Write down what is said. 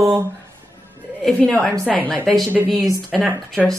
If you know what I'm saying, like they should have used an actress.